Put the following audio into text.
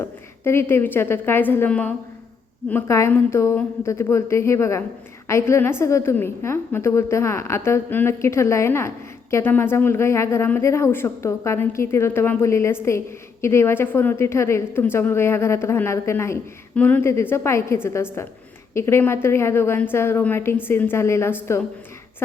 तरी ते विचारतात, काय झालं मग? मग काय म्हणतो? तर ते बोलते, हे बघा, ऐकलं ना सगळं तुम्ही? हां. मग तो बोलतो, हां, आता नक्की ठरलं आहे ना की आता माझा मुलगा ह्या घरामध्ये राहू शकतो, कारण की तिलोत्तमा बोललेली असते की देवाच्या फोनवरती ठरेल तुमचा मुलगा ह्या घरात राहणार का नाही, म्हणून ते तिचं पाय खेचत असतात. इकडे मात्र ह्या दोघांचा रोमॅन्टिक सीन झालेला असतो.